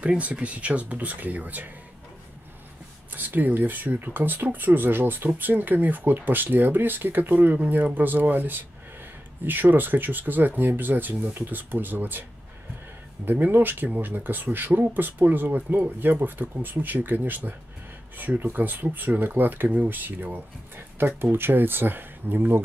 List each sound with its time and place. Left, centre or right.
0.0 s speech: right
3.1 s speech: right